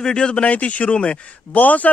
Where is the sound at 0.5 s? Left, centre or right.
Left.